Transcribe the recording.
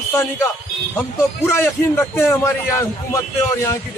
का हम तो पूरा यकीन रखते हैं हमारी यहाँ हुकूमत पे और यहाँ की।